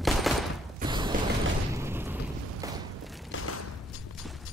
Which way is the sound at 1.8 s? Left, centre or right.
Centre.